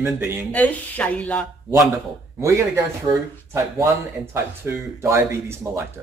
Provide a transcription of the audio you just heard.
Human being is Shayla. Wonderful. And we're going to go through type 1 and type 2 diabetes mellitus.